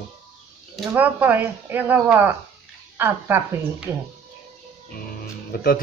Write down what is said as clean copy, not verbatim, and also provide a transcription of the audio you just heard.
Ya apa ya, ya nggawa abab iki. Betul.